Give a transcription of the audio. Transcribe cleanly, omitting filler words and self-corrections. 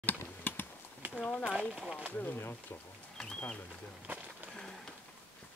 我要拿衣服啊，还是你要走，你怕冷掉。